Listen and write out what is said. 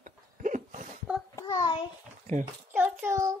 Bye. Okay. Ciao.